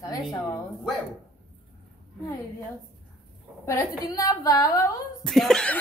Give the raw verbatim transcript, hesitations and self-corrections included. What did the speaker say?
Cabeza, vos. Huevo. Ay, Dios. Pero este tiene una baba, vos.